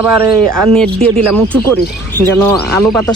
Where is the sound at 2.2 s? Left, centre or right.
Centre.